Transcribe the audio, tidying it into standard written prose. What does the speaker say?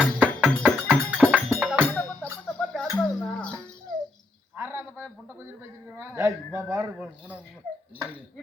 தப்பு தப்பா தப்பு தப்பா பேசாதண்ணா. ஆறா அந்த பையன் புண்டை கொஞ்சம் பேசிருக்கிறான். டேய், இவன் பாரு.